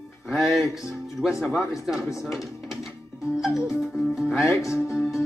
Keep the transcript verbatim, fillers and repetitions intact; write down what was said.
Rex, tu dois savoir rester un peu seul. Rex.